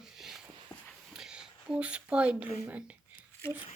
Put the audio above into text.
Bu Spider-Man. Bu.